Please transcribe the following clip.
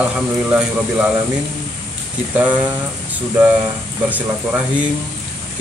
Alhamdulillahirabbil alamin, kita sudah bersilaturahim.